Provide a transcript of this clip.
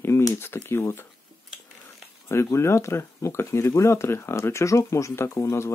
Имеются такие вот регуляторы, ну как не регуляторы, а рычажок, можно так его назвать.